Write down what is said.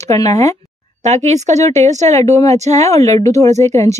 करना है ताकि इसका जो टेस्ट है लड्डू में अच्छा है और लड्डू थोड़े से क्रंची।